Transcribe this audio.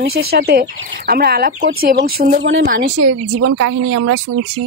মানুষের সাথে আমরা আলাপ করছি এবং সুন্দরবনের মানুষের জীবন কাহিনী আমরা শুনছি।